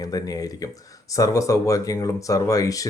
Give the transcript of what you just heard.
തന്നെയായിരിക്കും. സർവ്വ സൗഭാഗ്യങ്ങളും സർവ്വ ഐശ്വര്യങ്ങളും.